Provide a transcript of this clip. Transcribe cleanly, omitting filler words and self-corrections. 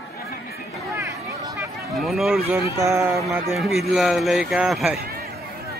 मनोहर जनता माध्यमिक विद्यालयका भाइ।